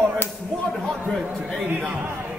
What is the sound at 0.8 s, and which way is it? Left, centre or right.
Speech, centre.